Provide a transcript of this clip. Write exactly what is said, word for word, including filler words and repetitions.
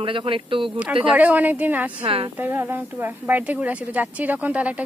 আমরা যখন একটু ঘুরতে ঘরে অনেকদিন আসছি, তাই ভাবলাম একটু বাড়িতে ঘুরে আসি। তো যাচ্ছি যখন তাহলে একটা।